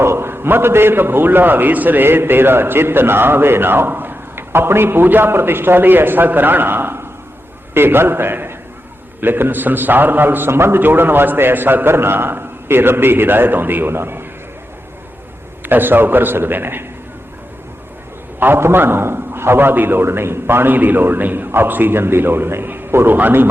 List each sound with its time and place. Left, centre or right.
0.0 s a man's voice: right
15.6 s a man's voice: right
18.3 s a man's voice: right